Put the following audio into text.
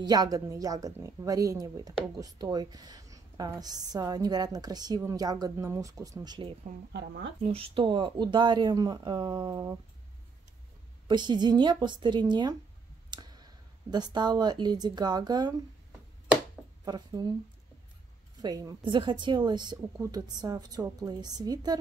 Ягодный, ягодный, вареньевый, такой густой, с невероятно красивым ягодно-мускусным шлейфом аромат. Ну что, ударим по седине, по старине. Достала Леди Гага парфюм Fame. Захотелось укутаться в теплый свитер.